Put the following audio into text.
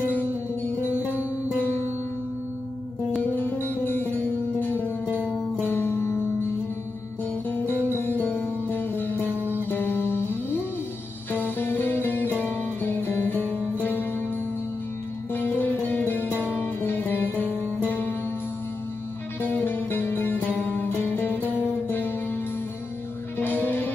(no speech)